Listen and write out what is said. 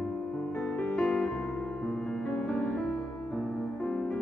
(no speech)